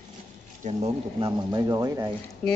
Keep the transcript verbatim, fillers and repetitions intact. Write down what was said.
Trên bốn chục năm mà mới gói đây.